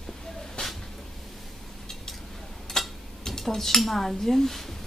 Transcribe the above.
Толщина 1.